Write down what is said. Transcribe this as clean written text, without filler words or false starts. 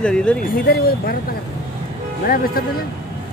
इधर ही। इधर ही वो भारत नगर नया बस स्टैंड।